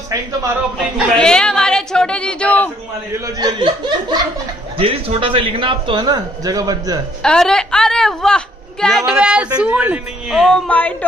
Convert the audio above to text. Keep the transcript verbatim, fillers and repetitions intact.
Sign तो मारो अपने। ये हमारे छोटे जीजू। ये लो जी जी जी छोटा सा लिखना आप तो है ना, जगह बच जाए। अरे अरे वाह, get well soon. Oh my.